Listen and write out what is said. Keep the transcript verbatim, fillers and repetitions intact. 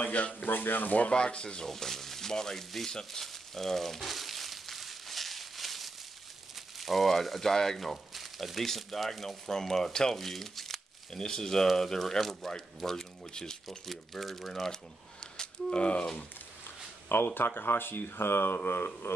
Got broke down and More bought boxes open. A, bought a decent, um, Oh, a, a diagonal. A decent diagonal from uh, Televue, and this is uh, their Everbright version, which is supposed to be a very, very nice one. Um, all the Takahashi uh, uh,